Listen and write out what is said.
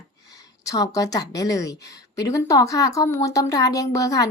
ชอบก็จัดได้เลย ไปดูกันต่อค่ะ ข้อมูลตำราเรียงเบอร์ค่ะ